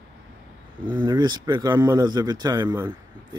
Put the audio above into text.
Respect and manners every time, man.